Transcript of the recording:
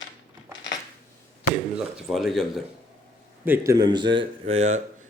Teybimiz aktif hale geldi. Beklememize veya